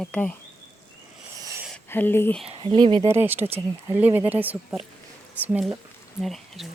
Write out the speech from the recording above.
ಕಾಯಿ. ಹಳ್ಳಿ ಹಳ್ಳಿ ವೆದರೇ ಎಷ್ಟು ಚೆಂದ, ಹಳ್ಳಿ ವೆದರೇ ಸೂಪರ್. ಸ್ಮೆಲ್ಲು ನೋಡಿ.